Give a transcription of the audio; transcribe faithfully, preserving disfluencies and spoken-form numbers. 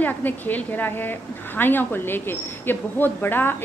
ने खेल खेला है हानिया को लेके, ये बहुत बड़ा।